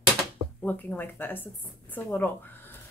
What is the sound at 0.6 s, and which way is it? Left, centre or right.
Speech, left.